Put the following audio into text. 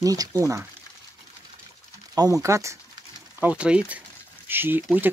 Nici una. Au mâncat, au trăit și uite.